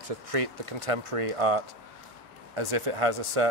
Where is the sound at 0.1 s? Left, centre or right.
Right.